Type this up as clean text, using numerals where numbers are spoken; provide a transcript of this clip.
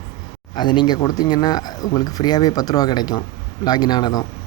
அதை நீங்கள் கொடுத்தீங்கன்னா உங்களுக்கு ஃப்ரீயாகவே 10 ரூபா கிடைக்கும் லாகின் ஆனதும்.